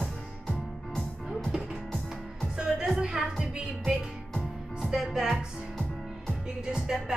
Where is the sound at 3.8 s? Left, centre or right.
Centre.